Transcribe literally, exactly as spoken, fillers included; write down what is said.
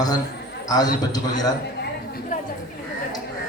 மகன் ஆதில் பெற்றுக்கொள்கிறார்.